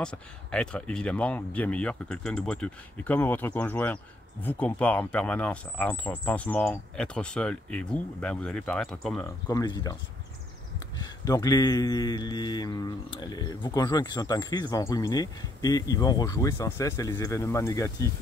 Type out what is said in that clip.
À être évidemment bien meilleur que quelqu'un de boiteux. Et comme votre conjoint vous compare en permanence entre pansement, être seul et vous, ben vous allez paraître comme l'évidence. Donc vos conjoints qui sont en crise vont ruminer et ils vont rejouer sans cesse les événements négatifs.